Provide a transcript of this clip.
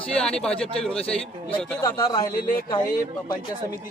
आणि भाजपच्या विरोधाशी. नक्कीच आता राहिलेले काही पंचायत समिती.